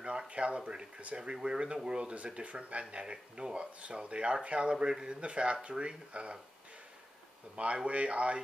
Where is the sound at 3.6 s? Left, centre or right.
Right.